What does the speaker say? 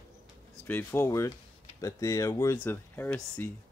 Straightforward, but they are words of heresy.